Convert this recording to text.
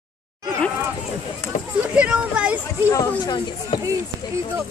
Look at all those people who got.